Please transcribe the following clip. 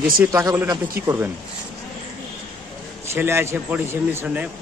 যে সেই টাকাগুলো নিয়ে আপনি কি করবেন? ছেলে আছে, পড়েছে মিশনে।